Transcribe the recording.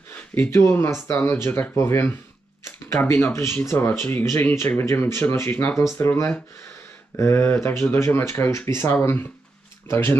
I tu ma stanąć, że tak powiem, kabina prysznicowa, czyli grzejniczek będziemy przenosić na tą stronę. Także do ziomeczka już pisałem. Także.